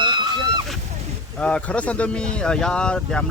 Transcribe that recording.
खरं सांगतो मी या डॅमला.